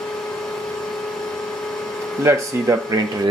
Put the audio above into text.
Let's see the print